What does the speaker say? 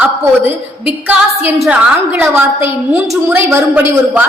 அப்போது because என்ற ஆங்கில வார்த்தை 3 முறை வரும்படி ஒரு